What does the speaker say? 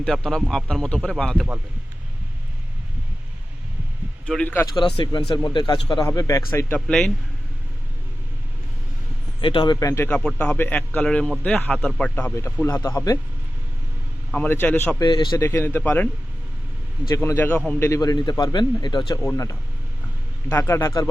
আপনারা আপনার মতো করে বানাতে পারবেন। জরির কাজ করা, সিকোয়েন্সের মধ্যে কাজ করা হবে। ব্যাক সাইডটা প্লেন। এটা হবে প্যান্টের কাপড়টা হবে এক কালারের মধ্যে, হাতার পার্টটা হবে এটা ফুল হাতা হবে। আমাদের চাইলে শপে এসে দেখে নিতে পারেন, যে কোনো জায়গায় হোম ডেলিভারি নিতে পারবেন। এটা হচ্ছে ওড়নাটা। ঢাকার।